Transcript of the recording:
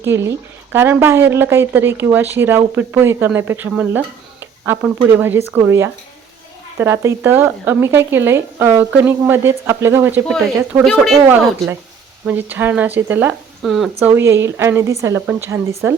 केली, कारण बाहेरलं काहीतरी किंवा शिरा, उपीट, पोहे करण्यापेक्षा म्हणलं आपण पुरी भाजीच करूया. तर आता इथं मी काय केलं आहे, कणिकमध्येच आपल्या गव्हाच्या पिठाच्या थोडंसं ओवा घातलाय, म्हणजे छान असे त्याला चव येईल आणि दिसायला पण छान दिसेल.